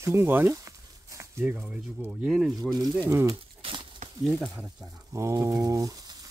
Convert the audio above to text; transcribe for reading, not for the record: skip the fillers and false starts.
죽은 거 아니야? 얘가 왜 죽어? 얘는 죽었는데 응. 얘가 살았잖아. 어.